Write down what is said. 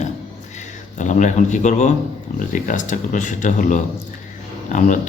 তাহলে আমরা এখন কি করব? আমরা যে কাজটা করবো সেটা হলো আমরা